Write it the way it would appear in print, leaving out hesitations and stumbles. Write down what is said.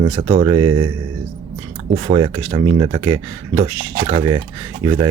Kondensatory, UFO, jakieś tam inne takie dość ciekawie i wydaje.